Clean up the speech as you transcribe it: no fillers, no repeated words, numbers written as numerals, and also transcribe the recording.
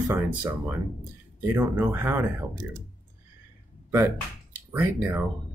Find someone, they don't know how to help you. But right now,